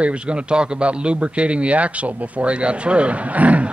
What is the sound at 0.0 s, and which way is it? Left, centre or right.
A man's voice, right.